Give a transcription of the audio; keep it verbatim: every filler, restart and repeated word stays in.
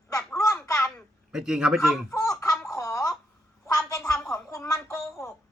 แบบร่วมกัน ไม่จริงครับไม่จริง คำพูดคำขอ ความเป็นธรรมของคุณมันโกหก